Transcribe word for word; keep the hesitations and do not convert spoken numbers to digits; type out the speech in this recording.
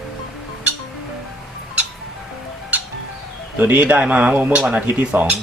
ตัวนี้ได้มาเมื่อวันอาทิตย์ที่สอง